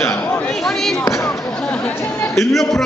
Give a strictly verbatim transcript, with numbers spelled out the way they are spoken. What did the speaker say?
Il mio